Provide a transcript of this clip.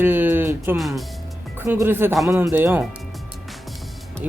좀 큰 그릇에 담았는데요.